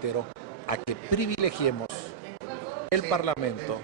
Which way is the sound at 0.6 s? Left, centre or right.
Left.